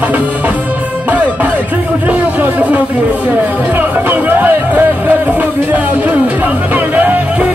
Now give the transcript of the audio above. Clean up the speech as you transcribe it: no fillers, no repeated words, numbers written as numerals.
Hey, Jingle Jingle cut the boogie down. Hey, cut the boogie down too.